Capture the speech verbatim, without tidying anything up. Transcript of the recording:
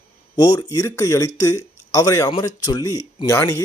ஓர் இருக்கை அளித்து அவரை அமரச் சொல்லி, ஞானியே.